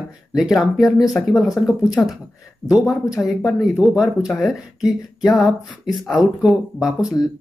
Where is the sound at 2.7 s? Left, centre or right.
Centre.